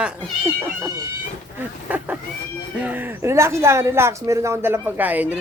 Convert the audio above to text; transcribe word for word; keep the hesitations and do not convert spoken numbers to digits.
Relax lang, relax. Meron akong dalang pagkain.